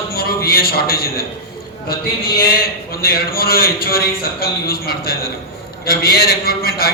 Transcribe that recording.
3 VA shortage ಇದೆ. ಪ್ರತಿ VA ಒಂದು ಎರಡು ಮೂರು ಹೆಚ್ಚುವರಿ ಸರ್ಕಲ್ ಯೂಸ್ ಮಾಡ್ತಾ ಇದ್ದಾರೆ. ಈಗ VA recruitment.